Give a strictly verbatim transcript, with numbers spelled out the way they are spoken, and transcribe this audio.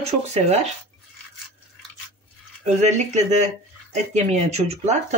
Çok sever. Özellikle de et yemeyen çocuklar.